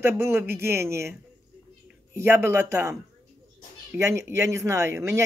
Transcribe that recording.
Это было видение. Я была там. Я не знаю. Меня